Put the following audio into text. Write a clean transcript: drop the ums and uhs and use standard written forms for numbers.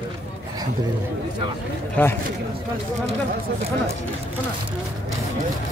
الحمد لله. ها.